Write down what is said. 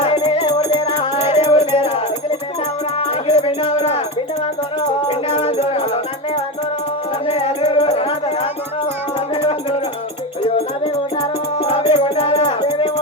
నేనే ఊరుదేరా. ఎంగిలి పిండావురా. పిండవందోరు. నన్నే వందోరు. నన్నే వందోరు. అయ్యో నావే ఉన్నారు.